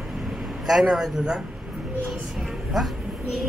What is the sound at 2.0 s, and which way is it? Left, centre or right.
Speech, centre.